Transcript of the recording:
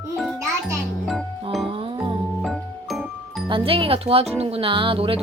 응, 나쟁이. 아, 난쟁이가 도와주는구나. 노래도.